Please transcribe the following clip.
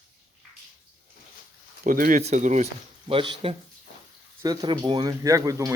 Подивіться, друзі, бачите? Це трибуни. Як ви думаєте?